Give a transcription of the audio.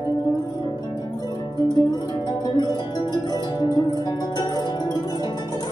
(no speech)